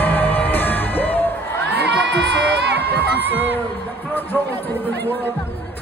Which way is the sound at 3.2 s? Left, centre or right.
Right.